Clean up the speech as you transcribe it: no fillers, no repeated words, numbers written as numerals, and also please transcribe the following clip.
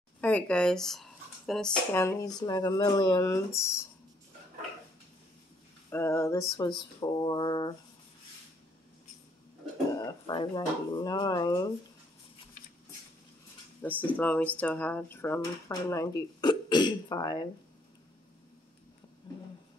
Alright guys, I'm gonna scan these Mega Millions. This was for $5.99. This is the one we still had from $5.95.